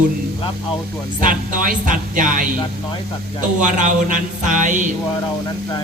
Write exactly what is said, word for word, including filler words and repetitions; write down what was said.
รับเอาส่วน สัตว์น้อยสัตว์ใหญ่ สัตว์น้อยสัตว์ใหญ่ ตัวเรานั้นไซ ตัวเรานั้นไซ